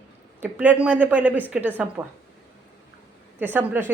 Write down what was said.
ते प्लेटमध्ये पहिले बिस्किटं संपवा, ते संपल्याशिवाय.